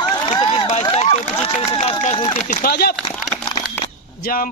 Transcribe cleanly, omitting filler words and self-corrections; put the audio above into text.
20, 21, 22, 23, 24, 25, 26, 27, 28, 29, 30। खड़ा jump. Jump.